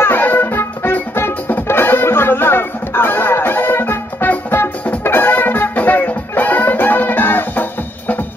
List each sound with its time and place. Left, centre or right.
0.0 s music: left